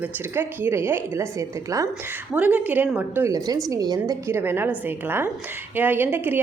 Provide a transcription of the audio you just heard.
வச்சுருக்க கீரையை இதில் சேர்த்துக்கலாம். முருங்கைக்கீரைன்னு மட்டும் இல்லை ஃப்ரெண்ட்ஸ், நீங்கள் எந்த கீரை வேணாலும் சேர்க்கலாம். எந்த கீரையாக